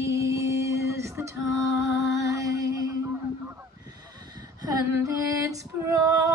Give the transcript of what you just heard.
Is the time, and it's bright.